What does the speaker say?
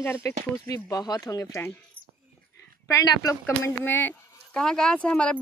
घर पे खुश भी बहुत होंगे फ्रेंड। फ्रेंड आप लोग कमेंट में कहाँ कहाँ से हमारा।